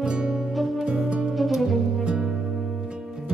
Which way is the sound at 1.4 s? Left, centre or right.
Centre.